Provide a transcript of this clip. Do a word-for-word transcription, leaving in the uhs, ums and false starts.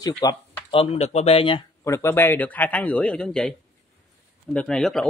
Siêu cọp ôm con đực ba bê nha. Con đực ba bê được hai tháng rưỡi rồi chú anh chị. Con đực này rất là.